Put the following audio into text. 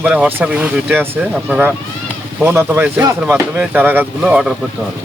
WhatsApp imo দুইটাই আছে, আপনারা ফোন অথবা SMS এর মাধ্যমে চারা গাছগুলো অর্ডার করতে পারবেন।